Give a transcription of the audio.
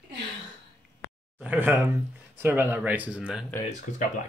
So, sorry about that racism there. It's because I've got black.